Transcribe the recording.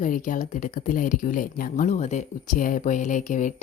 കഴിക്കാനുള്ള തിടുക്കത്തിലായിരിക്കൂലേ? ഞങ്ങളും അതെ, ഉച്ചയായപ്പോൾ ഇലയൊക്കെ വെട്ടി.